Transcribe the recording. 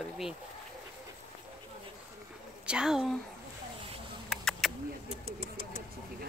Pipì. Ciao.